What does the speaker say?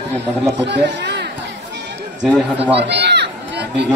మొదల పొందే జై హనుమాన్ అన్ని.